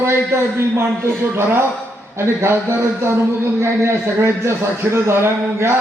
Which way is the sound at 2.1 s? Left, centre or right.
Right.